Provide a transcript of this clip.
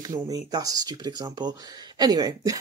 Ignore me, that's a stupid example. Anyway.